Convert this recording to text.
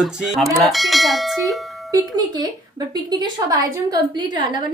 আমরা আজকে যাচ্ছি পিকনিকে, বাট পিকনিকের সব আয়োজন কমপ্লিট, রান্না।